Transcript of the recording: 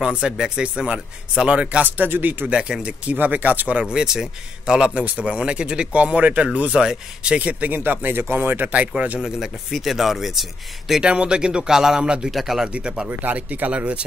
Front side back side same. আর সালোয়ারের কাজটা যদি একটু দেখেন যে কিভাবে কাজ করা রয়েছে, তাহলে আপনি বুঝতে পারবেন। অনেকে যদি কোমর এটা লুজ হয়, সেই ক্ষেত্রে কিন্তু আপনি এই যে কোমর এটা টাইট করার জন্য কিন্তু একটা ফিতে দেওয়া রয়েছে। তো এটার মধ্যে কিন্তু কালার আমরা দুইটা কালার দিতে পারবো। এটা আরেকটি কালার রয়েছে।